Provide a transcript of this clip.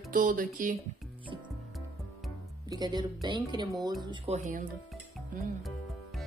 Todo aqui, esse brigadeiro bem cremoso, escorrendo.